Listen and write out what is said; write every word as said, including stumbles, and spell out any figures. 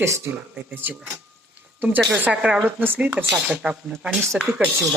Tasty लागतंय ते चिवडा. तुमच्याकडे साखर आवडत नसली तर साखर टाकू नका, नुसतं तिखट चिवडा.